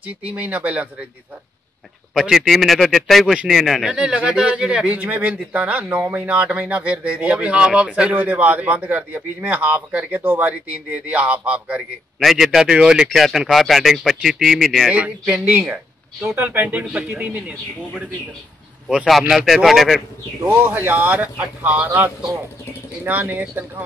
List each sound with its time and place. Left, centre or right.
0.0 s a man's voice: right
2.1 s speech: centre
4.0 s a man's voice: centre
12.2 s speech: centre
12.4 s speech: centre
14.9 s a man's voice: centre
16.2 s speech: right
16.4 s a man's voice: right
19.0 s speech: centre
20.4 s a man's voice: right
23.1 s a man's voice: right